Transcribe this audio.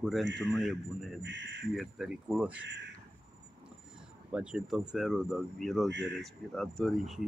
Curentul nu e bun, e periculos. Face tot felul de viroze respiratorii și.